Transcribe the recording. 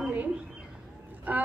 Ni.